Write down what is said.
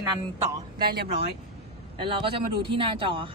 นันต่อได้เรียบร้อย แล้วเราก็จะมาดูที่หน้าจอค่ะ